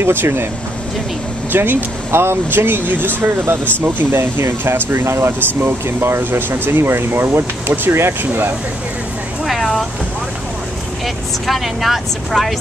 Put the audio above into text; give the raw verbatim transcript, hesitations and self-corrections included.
What's your name? Jenny. Jenny? Um, Jenny, you just heard about the smoking ban here in Casper. You're not allowed to smoke in bars, restaurants, anywhere anymore. What What's your reaction to that? Well, it's kind of not surprising.